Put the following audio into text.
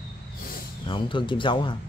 Không thương chim sâu hả?